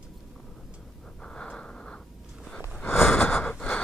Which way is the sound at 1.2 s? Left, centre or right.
Centre.